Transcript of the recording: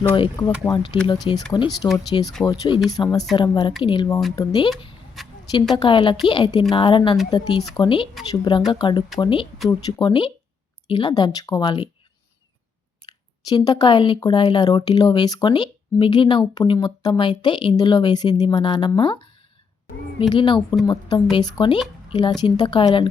ఎక్కువ క్వాంటిటీలో చేసుకొని స్టోర్ చేసుకోవచ్చు. ఇది సంవత్సరం వరకు నిల్వ ఉంటుంది. చింతకాయలకి అయితే నారనంతా తీసుకొని శుభ్రంగా కడుక్కొని తుడుచుకొని ఇలా దంచుకోవాలి. చింతకాయల్ని కూడా ఇలా రోటిలో వేసుకొని మిగిలిన ఉప్పుని మొత్తం అయితే ఇందులో వేసింది మా నానమ్మ. మిగిలిన ఉప్పుని మొత్తం వేసుకొని ఇలా చింతకాయలను.